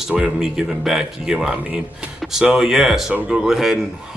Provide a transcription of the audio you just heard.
Just a way of me giving back, you get what I mean? So yeah, so we're gonna go ahead and